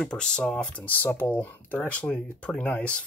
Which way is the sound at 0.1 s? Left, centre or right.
Centre.